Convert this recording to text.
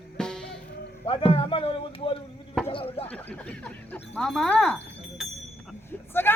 பார்த்தா அம்மா ஒரு ஊத்து போது ஊத்தி. மாமா. சகா.